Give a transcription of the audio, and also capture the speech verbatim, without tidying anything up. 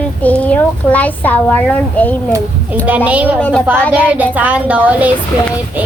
To you, Christ our Lord. Amen. In the name of the Father, the Son, the Holy Spirit.